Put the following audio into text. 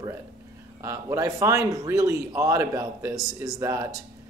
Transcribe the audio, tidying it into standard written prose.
Bread. What I find really odd about this is that